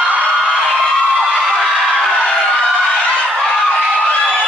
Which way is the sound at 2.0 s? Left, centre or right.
Centre.